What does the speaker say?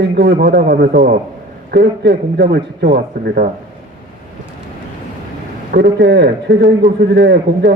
임금을 받아가면서 그렇게 공장을 지켜왔습니다. 그렇게 최저임금 수준의 공장